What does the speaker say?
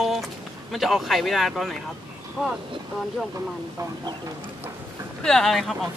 มันจะออกไข่เวลาตอนไหนครับ ก็ตอนช่วงประมาณตอนกลางคืน เพื่ออะไรครับออก